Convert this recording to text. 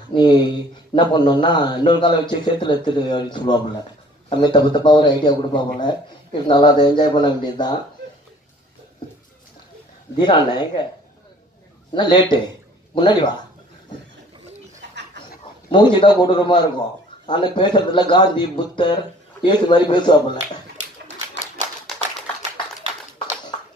நீ என்ன பண்ணணும்னா இன்னொரு காலை வச்சு சேத்துல எடுத்துடு அப்படின்னு சொல்லுவாப்புல. அதுமாதிரி தப்பு தப்பாக ஒரு ஐடியா கொடுப்பாப்புல. இருந்தாலும் அதை என்ஜாய் பண்ண வேண்டியது தான். தீனா அண்ணன் எங்க என்ன லேட்டு, முன்னாடி வா. மூஞ்சி தான் கொடூரமாக இருக்கும், ஆனால் பேசுறதுல காந்தி, புத்தர், இயேசு மாதிரி பேசுவாப்புல.